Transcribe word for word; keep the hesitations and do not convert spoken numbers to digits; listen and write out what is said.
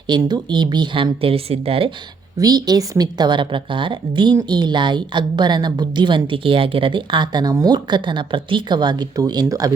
ಎಂದು E B ham ತಿಳಿಸಿದ್ದಾರೆ. V A Smith ಅವರ ಪ್ರಕಾರ ದೀನ್ ಇ ಲಾಯಿ ಅಕ್ಬರನ ಬುದ್ಧಿವಂತಿಕೆಯಾಗಿರದೆ ಆತನ ಮೂರ್ಖತನ ಪ್ರತೀಕವಾಗಿತ್ತು ಎಂದು.